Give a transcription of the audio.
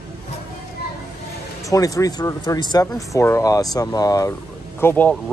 23.37 for some cobalt.